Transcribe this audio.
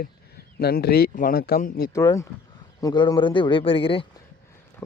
நன்றி, வணக்கம். இத்துடன் உங்களிடமிருந்து விடைபெறுகிறேன்.